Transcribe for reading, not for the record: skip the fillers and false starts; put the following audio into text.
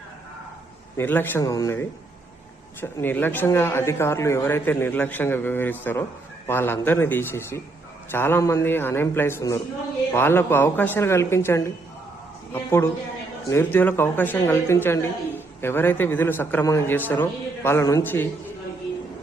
నిర్లక్ష్యంగా ఉన్నది. నిర్లక్ష్యంగా అధికారులు ఎవరైతే నిర్లక్ష్యంగా వ్యవహరిస్తారో వాళ్ళందరినీ తీసేసి, చాలామంది అన్ఎంప్లాయీస్ ఉన్నారు, వాళ్లకు అవకాశాలు కల్పించండి. అప్పుడు నిరుద్యోగులకు అవకాశం కల్పించండి. ఎవరైతే విధులు సక్రమంగా చేస్తారో వాళ్ళ నుంచి.